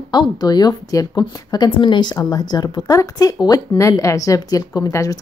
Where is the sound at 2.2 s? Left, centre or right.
Left.